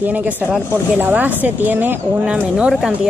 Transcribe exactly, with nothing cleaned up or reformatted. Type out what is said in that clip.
Tiene que cerrar porque la base tiene una menor cantidad.